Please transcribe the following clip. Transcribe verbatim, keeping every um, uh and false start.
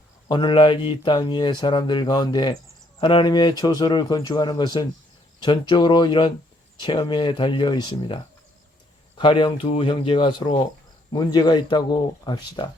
오늘날 이 땅 위의 사람들 가운데 하나님의 처소를 건축하는 것은 전적으로 이런 체험에 달려 있습니다. 가령 두 형제가 서로 문제가 있다고 합시다.